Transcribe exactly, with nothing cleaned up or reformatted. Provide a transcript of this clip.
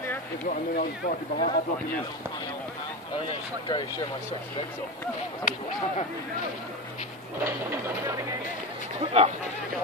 If not, and then I'll just park it behind. I'll block him in. I'm going to go show my sexy legs off.